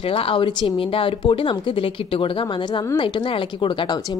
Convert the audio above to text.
ആ ഒരു ചെമ്മീന്റെ ആ ഒരു പൊടി നമുക്ക് ഇതിലേക്ക് ഇട്ട് കൊടുക്കാം. എന്നിട്ട് നന്നായിട്ടൊന്ന് ഇളക്കി കൊടുക്കാം കേട്ടോ.